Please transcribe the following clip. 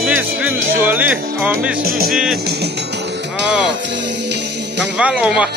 Miss Rinzuali, oh Miss Fifi, oh tlangval awma.